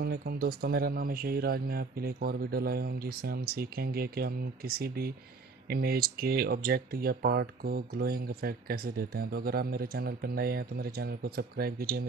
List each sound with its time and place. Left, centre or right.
0.0 s speech: right